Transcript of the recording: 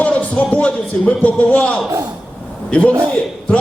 40 свободівців ми поховали. І вони.